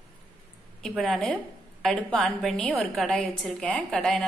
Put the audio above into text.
இப்போ நான் அடுப்பை ஆன் பண்ணி ஒரு கடாய் வச்சுருக்கேன். கடாய்.